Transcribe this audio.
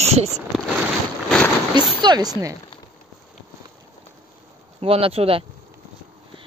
Бессовестные. Вон отсюда.